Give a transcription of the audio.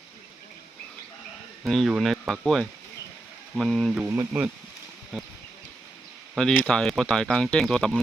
นี่อยู่ในป่ากล้วย มันอยู่มืดๆครับ พอดีถ่ายพอถ่ายกลางแจ้งโทรศัพท์